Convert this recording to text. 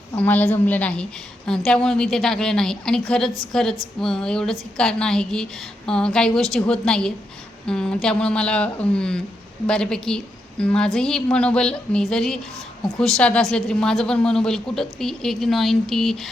मला जमलं नाही, त्यामुळे मी ते टाकलं नाही. आणि खरंच खरंच एवढंच एक कारण आहे की काही गोष्टी होत नाही आहेत. त्यामुळं मला बऱ्यापैकी माझंही मनोबल, मी जरी खुश राहत असले तरी माझं पण मनोबल कुठंतरी एक 90.